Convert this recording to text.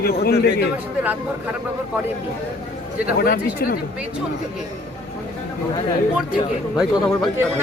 আমার সাথে রাতভর খারাপ ব্যবহার করেননি। যেটা হয়েছে সেটা যে পেছন থেকে, উপর থেকে। ভাই, কথা বল ভাই।